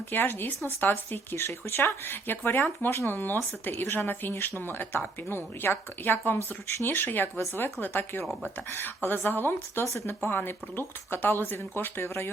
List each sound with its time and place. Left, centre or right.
0.1 s speech: left
1.5 s speech: left
1.8 s speech: left
3.7 s speech: left
3.9 s speech: left
9.8 s speech: left